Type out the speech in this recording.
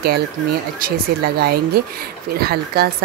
Scalp में अच्छे से लगाएंगे। फिर हल्का सा।